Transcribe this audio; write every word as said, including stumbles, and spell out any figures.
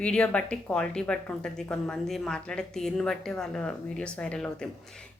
Video బట్టి quality బట్టి ఉంటుంది. కొంతమంది మాట్లాడే తీరుని బట్టి వాళ్ళు వీడియోస్ వైరల్ అవుతాయి.